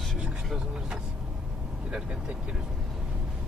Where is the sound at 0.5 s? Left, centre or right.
Centre.